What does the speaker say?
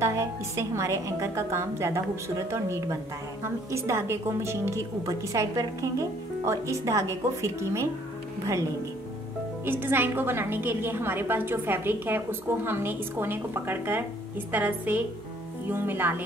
है। इससे हमारे एंकर का काम ज़्यादा खूबसूरत और नीट बनता है। हम इस धागे को मशीन की ऊपर की साइड पर रखेंगे और इस धागे को फिरकी में भर लेंगे। इस डिज़ाइन को बनाने के लिए हमारे पास जो फैब्रिक है उसको हमने इस कोने को पकड़कर इस तरह से यूं मिला लेना।